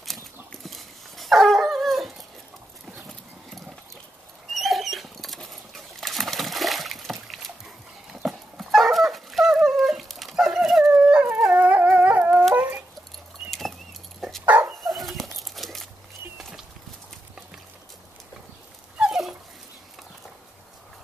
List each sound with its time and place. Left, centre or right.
0.0 s dog: centre
4.5 s rodents: centre
10.9 s dog: centre
12.5 s a sound: right
13.5 s keys jangling: centre
14.4 s dog: right
14.8 s dog: centre
16.3 s horse: centre
18.9 s dog: centre